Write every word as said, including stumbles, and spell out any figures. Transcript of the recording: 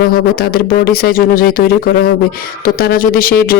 হবে, তাদের body size অনুযায়ী তৈরি করা হবে। তো তারা যদি সেই ড্রেস।